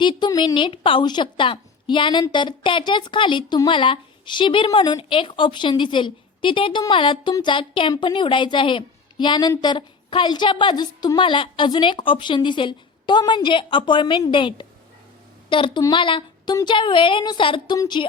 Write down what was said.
ती तुम्ही नीट पाहू शकता. यानंतर त्याच्याच खाली तुम्हाला शिबिर म्हणून एक ऑप्शन दिसेल, तिथे तुम्हाला तुमचा कॅम्प निवडायचा आहे. यानंतर खालच्या बाजूस तुम्हाला अजून एक ऑप्शन दिसेल, तो म्हणजे अपॉइंटमेंट डेट. तर तुम्हाला तुमच्या वेळेनुसार तुमची